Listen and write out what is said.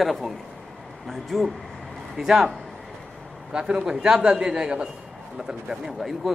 तरफ होंगे। महजूब, हिजाब, काफिरों को हिजाब डाल दिया जाएगा, बस अल्लाह ताला डर नहीं होगा इनको।